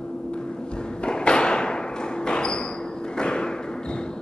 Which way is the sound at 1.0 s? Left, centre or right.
Left.